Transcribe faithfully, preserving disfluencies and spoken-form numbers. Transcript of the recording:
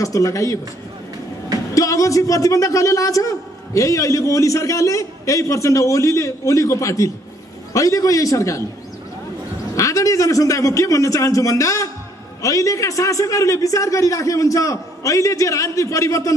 जस्तो लगाइएको छ। त्यो अघोषित प्रतिबन्ध कसले लगाएको छ? यही अहिलेको ओली सरकारले, यही प्रचण्ड ओलीले, ओलीको पार्टीले, अहिलेको यही सरकारले। आदरणीय जनसमुदाय, म के भन्न चाहन्छु भन्दा अहिलेका शासकहरूले विचार गरिराखे हुन्छ, अहिले जे राजनीतिक परिवर्तन।